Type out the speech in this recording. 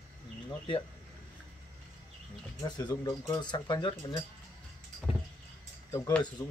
Nó tiện. Nó sử dụng động cơ xăng pha nhớt các bạn nhé. Động cơ sử dụng.